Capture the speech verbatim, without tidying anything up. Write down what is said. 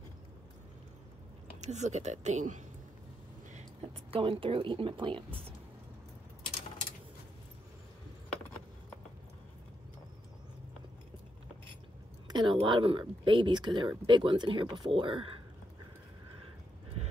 Let's look at that thing that's going through eating my plants. And a lot of them are babies because there were big ones in here before.